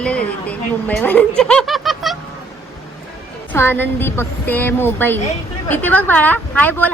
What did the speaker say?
तिथे मुंबईवाल्यांच्या. स्वानंदी बघते मोबाईल. इथे बघ बाळा, हाय बोल.